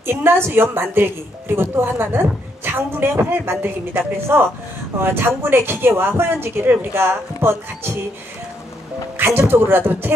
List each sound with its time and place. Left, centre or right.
0.0 s a woman's voice: right
9.1 s music: right
9.5 s a woman's voice: right